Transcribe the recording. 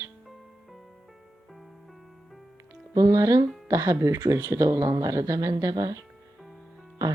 Bunların daha böyük ölçüdə olanları da məndə var.